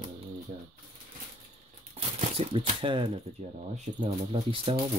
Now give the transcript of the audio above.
There you go. Is it Return of the Jedi? I should know, I'm a bloody Star Wars.